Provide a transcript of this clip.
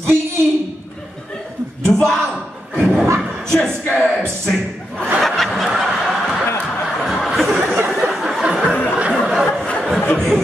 Vidí dva české psy.